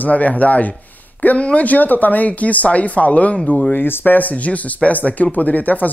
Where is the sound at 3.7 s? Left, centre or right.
Left.